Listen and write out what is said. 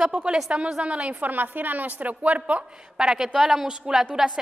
A poco le estamos dando la información a nuestro cuerpo para que toda la musculatura se